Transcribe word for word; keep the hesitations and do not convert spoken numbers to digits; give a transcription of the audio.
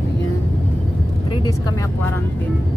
Ayan. Three days kami a quarantine.